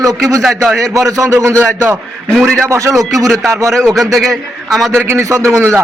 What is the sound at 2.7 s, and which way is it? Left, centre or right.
Speech, right.